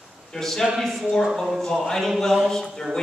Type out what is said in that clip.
There's 74 what we call idle wells. They're